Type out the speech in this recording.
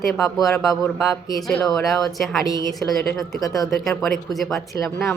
বাবু আর বাবুর বাপ গিয়েছিল, ওরা হচ্ছে হারিয়ে গিয়েছিলো, যেটা সত্যি কথা ওদেরকে আর পরে খুঁজে পাচ্ছিলাম না।